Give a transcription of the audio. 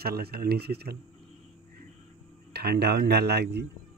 चलो चलो नीचे चलो, ठंडा उंडा लाग जी।